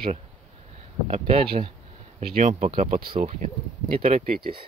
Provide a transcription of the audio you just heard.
Опять же, ждем, пока подсохнет. Не торопитесь.